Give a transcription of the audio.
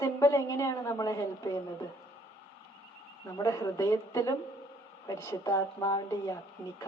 Symbol എങ്ങനെയാണ് നമ്മളെ help ചെയ്യുന്നത്? നമ്മുടെ ഹൃദയത്തിലും പരിശുദ്ധാത്മാവിന്റെ ഈ അഗ്നി.